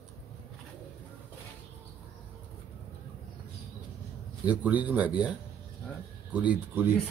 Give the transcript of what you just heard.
ये कुरीद में भी है। कुरीद कुरीद।